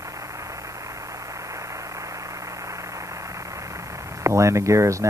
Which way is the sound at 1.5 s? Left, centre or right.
Right.